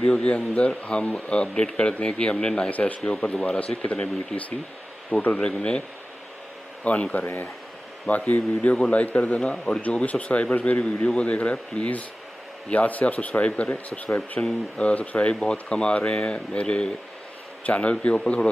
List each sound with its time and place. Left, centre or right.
0.0 s speech: left
5.1 s speech: left
5.4 s speech: centre
8.3 s speech: left
18.1 s a man's voice: centre